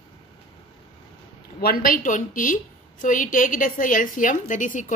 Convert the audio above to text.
1 by 20. So you take it as a LCM, that is equal.